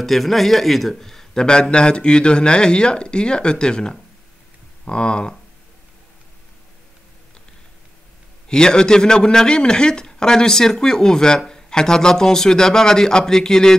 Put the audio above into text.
Thévenin هي U2. دابا عندنا هاد U2 هنايا هي E Thévenin. Voilà، هي E Thévenin. قلنا غير من حيت راه le circuit ouvert، حيت هاد la tension دابا غادي appliquer les.